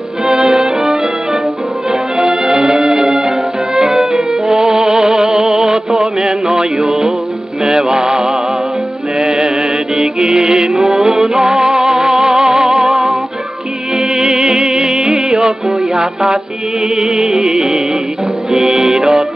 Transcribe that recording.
乙女の夢は練り絹の清く優しい色。